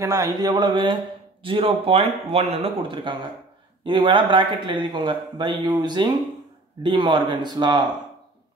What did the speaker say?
ஏன்னா இது எவ்வளவு? 0.1ன்னு கொடுத்துருக்காங்க. இது வேணால் ப்ராக்கெட்டில் எழுதிக்கோங்க, by using De Morgan's law.